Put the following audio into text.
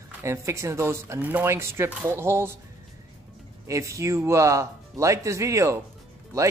And fixing those annoying strip bolt holes. If you like this video, like